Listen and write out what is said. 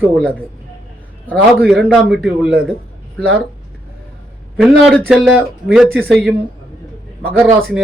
உள்ளது. ராகு இரண்டாம் வீட்டில் உள்ளார். வெளிநாடு செல்ல முயற்சி செய்யும் மகர ராசி.